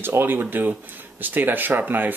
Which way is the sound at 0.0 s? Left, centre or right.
Right.